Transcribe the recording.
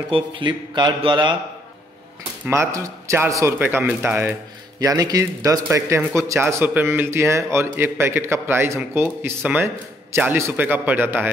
हमको फ्लिपकार्ट द्वारा मात्र 400 रुपये का मिलता है, यानी कि 10 पैकेटें हमको 400 रुपये में मिलती हैं और एक पैकेट का प्राइस हमको इस समय 40 रुपये का पड़ जाता है।